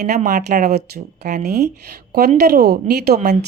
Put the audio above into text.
మాట్లాడవచ్చు, కానీ కొందరు నీతో మంచి.